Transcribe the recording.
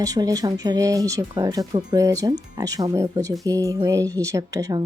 আসলে সংসারে হিসেব করাটা খুব প্রয়োজন, আর সময় উপযোগী হয়ে হিসাবটা।